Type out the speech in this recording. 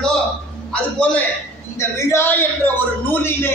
அதுபோல இந்த விழா என்ற ஒரு நூலிலே.